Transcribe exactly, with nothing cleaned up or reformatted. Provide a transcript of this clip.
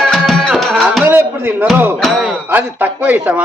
అన్నం ఎప్పుడు తిన్నారో అది తక్కువ ఇస్తామా?